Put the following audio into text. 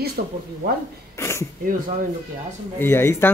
Listo, porque igual ellos saben lo que hacen. Y ahí están.